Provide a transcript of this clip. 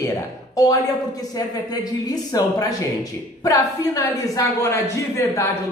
Olha, porque serve até de lição pra gente. Pra finalizar agora de verdade o